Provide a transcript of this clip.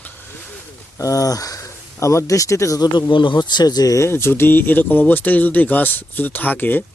আমার দৃষ্টিতে যতটুকু মনে হচ্ছে যে যদি এরকম অবস্থায় যদি গাছ যদি থাকে।